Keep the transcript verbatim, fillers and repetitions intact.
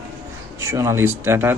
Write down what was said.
Sonali's data.